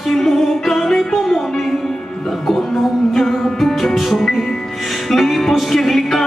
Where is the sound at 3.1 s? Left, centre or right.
Centre.